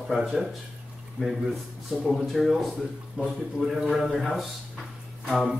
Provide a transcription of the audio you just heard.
Project made with simple materials that most people would have around their house.